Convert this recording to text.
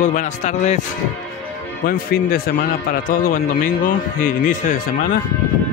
Buenas tardes, buen fin de semana para todos, buen domingo y inicio de semana.